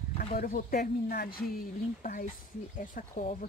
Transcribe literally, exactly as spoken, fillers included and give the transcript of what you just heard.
Agora eu vou terminar de limpar esse, essa cova.